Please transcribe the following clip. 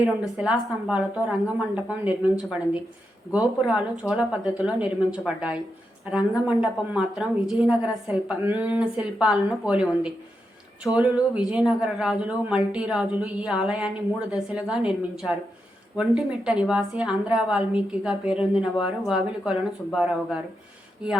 2 శిలాస్తంభాలతో రంగమండపం నిర్మించబడింది. గోపురాలు చోళ పద్ధతిలో నిర్మించబడ్డాయి. రంగమండపం మాత్రం విజయనగర శిల్పాలను పోలి ఉంది. చోళులు, విజయనగర రాజులు, మల్టీ రాజులు ఈ ఆలయాన్ని 3 దశలుగా నిర్మించారు. ఒంటిమిట్ట నివాసి, ఆంధ్ర వాల్మీకిగా పేరొందిన వారు వావిలికొలను సుబ్బారావు గారు. ఈ.